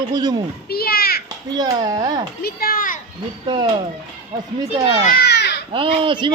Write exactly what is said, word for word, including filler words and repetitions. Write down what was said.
ઓળખું છું હું. પિયા. પિયા. મિત્તલ. મિત્તલ, અસ્મિતા, હા, સીમા.